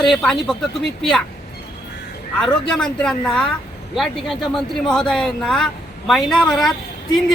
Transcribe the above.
हे पाणी फक्त तुम्ही पिया. आरोग्य मंत्र्यांना, या ठिकाणच्या मंत्री महोदयांना महिनाभरात 3.